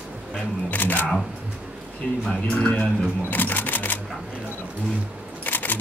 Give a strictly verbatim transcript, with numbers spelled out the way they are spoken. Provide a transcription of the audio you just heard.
Em một tiền đạo, khi mà ghi được một bàn thắng, em cảm thấy rất là vui.